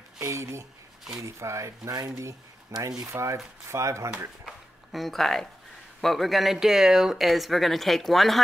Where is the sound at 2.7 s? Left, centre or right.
Right.